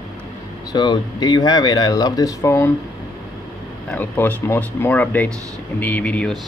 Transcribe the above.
So there you have it. I love this phone. I'll post more updates in the videos.